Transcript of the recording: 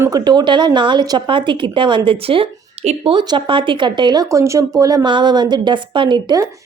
நமக்கு டோட்டலாக 4 சப்பாத்தி கிட்ட வந்துச்சு. இப்போது சப்பாத்தி கட்டையில் கொஞ்சம் போல் மாவை வந்து டஸ்ட் பண்ணிவிட்டு.